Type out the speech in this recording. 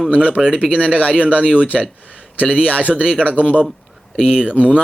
നിങ്ങൾ പ്രകടിപ്പിക്കുന്നതിൻ്റെ കാര്യം എന്താണെന്ന് ചോദിച്ചാൽ, ചിലർ ഈ ആശുപത്രിയിൽ കിടക്കുമ്പം ഈ മൂന്നാ